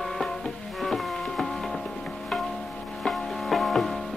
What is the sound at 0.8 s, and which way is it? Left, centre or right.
Music, centre.